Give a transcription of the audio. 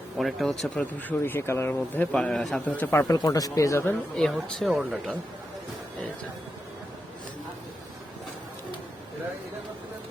অনেকটা হচ্ছে আপনার ধূসর ইসে কালারের মধ্যে, সাথে হচ্ছে পার্পল কন্ট্রাস্ট পেয়ে যাবেন। এ হচ্ছে ওড়নাটা, এই যে।